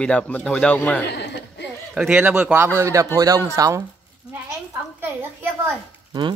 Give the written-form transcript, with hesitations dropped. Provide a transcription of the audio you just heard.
Bị đập hội đồng mà. Các Thiên là vừa qua vừa bị đập hội đồng xong. Mẹ anh Phong kể rất khiếp rồi. Ừ.